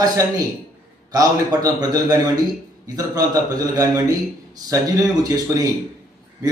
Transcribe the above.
అవకాశాన్ని కావలి పట్టణ ప్రజలు కానివ్వండి, ఇతర ప్రాంతాల ప్రజలు కానివ్వండి, సద్వినియోగం చేసుకుని.